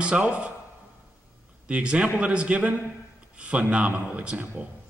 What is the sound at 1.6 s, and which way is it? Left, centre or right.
A man's voice, centre.